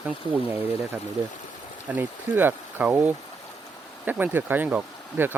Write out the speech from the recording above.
ทั้งภูใหญ่เลยเด้อครับนี่เด้อ อันนี้เทือกเขา จักแม่นเทือกเขาหยังดอก เทือกเขา